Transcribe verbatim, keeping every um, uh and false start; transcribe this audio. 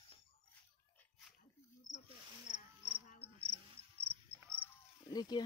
देखिए।